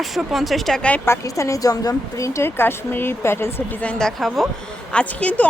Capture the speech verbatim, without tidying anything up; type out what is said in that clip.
পাঁচশো পঞ্চাশ টাকায় পাকিস্তানি জমজম প্রিন্টের কাশ্মীরি প্যাটেলসের ডিজাইন দেখাবো আজকে কিন্তু।